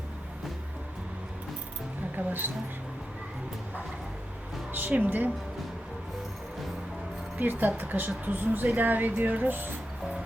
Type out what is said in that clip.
Arkadaşlar. Şimdi bir tatlı kaşığı tuzumuzu ilave ediyoruz.